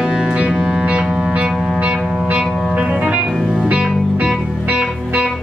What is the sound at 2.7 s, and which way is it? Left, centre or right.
Music, right.